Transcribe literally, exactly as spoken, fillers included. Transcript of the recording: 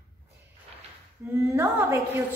nove.